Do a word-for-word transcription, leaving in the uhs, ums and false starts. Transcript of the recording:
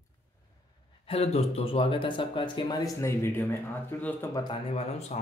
Hello दोस्तों, स्वागत है सबका आज के हमारी इस नई वीडियो में। आज के दोस्तों बताने वाला हूँ।